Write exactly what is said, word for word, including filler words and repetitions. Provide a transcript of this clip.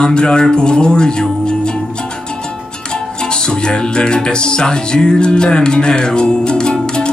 Vandrar på vår jord så gäller dessa gyllene ord.